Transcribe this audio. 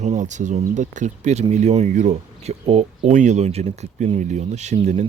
16 sezonunda 41 milyon euro ki o 10 yıl öncenin 41 milyonu şimdinin